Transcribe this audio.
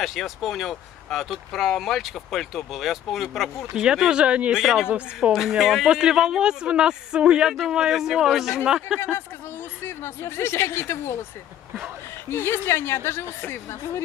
Я вспомнил, тут про мальчиков пальто было, я вспомнил про курточку. Я тоже о ней сразу вспомнила. После волос в носу, я думаю, можно. Как она сказала, усы в носу. Представляете, какие-то волосы. Не если они, а даже усы в носу.